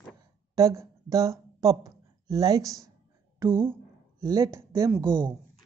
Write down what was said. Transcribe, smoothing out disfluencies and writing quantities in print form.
Tug the pup likes to let them go.